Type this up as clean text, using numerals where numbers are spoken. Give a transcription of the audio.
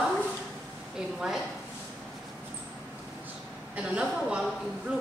In white and another one in blue.